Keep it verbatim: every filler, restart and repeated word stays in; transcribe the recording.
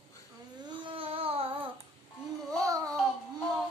No. No.